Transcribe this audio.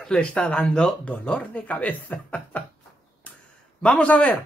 Le está dando dolor de cabeza. Vamos a ver.